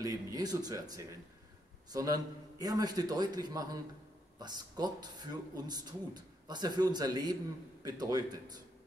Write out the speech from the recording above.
Leben Jesu zu erzählen, sondern er möchte deutlich machen, was Gott für uns tut, was er für unser Leben bedeutet.